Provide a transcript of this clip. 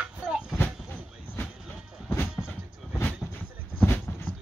Flip.